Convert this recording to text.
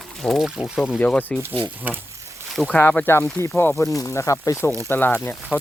โอ้ ปลูกส้มเดี๋ยวก็ซื้อปลูกเนาะ ลูกค้าประจำที่พ่อเพิ่นนะครับ ไปส่งตลาดเนี่ยเขา